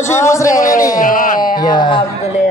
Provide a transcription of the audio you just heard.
Ibu Sri Mulyani. Iya. Alhamdulillah.